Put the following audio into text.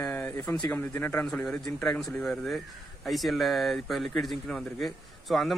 FMC company ஜினட்ரான்னு சொல்லி வருது, ஜிங்ட்ராக்னு சொல்லி வருது, ஐசிஎல்ல இப்போ லிக்விட் ஜிங்க்னு வந்திருக்கு. ஸோ அந்த